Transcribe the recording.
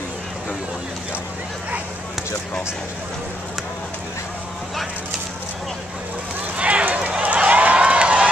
WREM Gallagher. Jeff Kosloff.